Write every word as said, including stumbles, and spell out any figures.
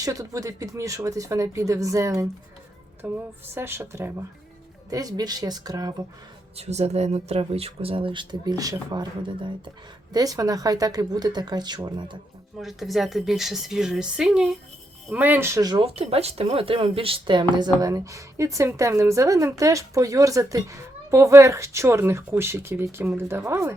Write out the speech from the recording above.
Що тут буде підмішуватись, вона піде в зелень. Тому все, що треба. Десь більш яскраво цю зелену травичку залиште, більше фарби додайте. Десь вона хай так і буде така чорна. Так. Можете взяти більше свіжої синьої, менше жовтий, бачите, ми отримаємо більш темний зелений. І цим темним зеленим теж пойорзати поверх чорних кущиків, які ми додавали.